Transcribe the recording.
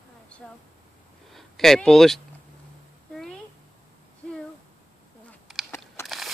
Alright, so Okay, pull this. 3, 2, 1.